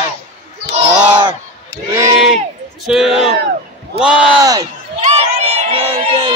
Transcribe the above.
4, 3, 2, 1.